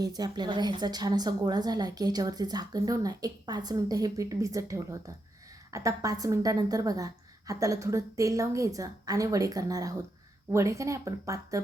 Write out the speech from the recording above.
घ्यायचं आपल्याला. ह्याचा छान असा गोळा झाला की ह्याच्यावरती झाकण ठेवून ना एक 5 मिनटं हे पीठ भिजत ठेवलं होतं. आता 5 मिनटानंतर बघा हाताला थोडं तेल लावून घ्यायचं आणि वडे करणार आहोत. वडे का नाही आपण पातळ.